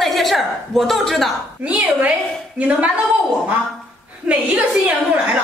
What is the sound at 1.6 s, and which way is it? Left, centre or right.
Speech, centre.